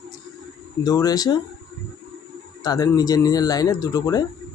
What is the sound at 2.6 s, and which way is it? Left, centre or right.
Speech, centre.